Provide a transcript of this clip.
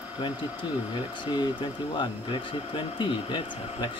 22, Galaxy 21, Galaxy 20. That's a flagship.